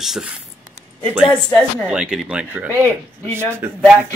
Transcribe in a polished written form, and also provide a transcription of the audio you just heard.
It does, doesn't it? Blankety blank dress. Babe, do you know that?